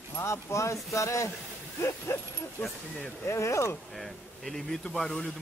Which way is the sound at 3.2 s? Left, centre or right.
Left.